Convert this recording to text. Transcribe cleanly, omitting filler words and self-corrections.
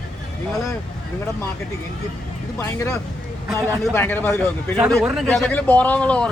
നിങ്ങളുടെ മാർക്കറ്റിംഗ് എനിക്ക് ഇത് ഭയങ്കര നല്ലതാണ്, ഇത് ഭയങ്കര മധുരമാണ്. പിന്നെ ഒരെണ്ണം കഴിച്ചാ- ഏതെങ്കിലും ബോറാന്നുള്ളത്.